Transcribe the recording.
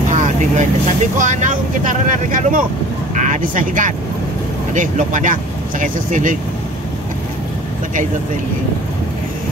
Adi nga. Sabi ko, "Ana akong gitara na regalo mo?" Adi sa higad. Adi, lupada. Sakay sa siling. Sakay sa siling.